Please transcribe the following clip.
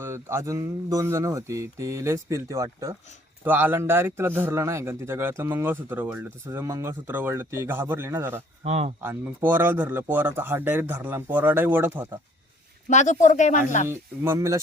अजून दोन जण होती, ती लेस पिलती वाटतं. तो आला आणि डायरेक्ट तिला धरलं नाही का, तिच्या गळ्यातलं मंगळसूत्र वळलं. तसं जर मंगळसूत्र वळलं, ती घाबरली ना जरा. आणि मग पोराला धरलं, पोराचा हात डायरेक्ट धरला आणि पोरा डायरेक्ट ओढत होता. माझं पोरग आहे म्हणला. आणि मम्मीला.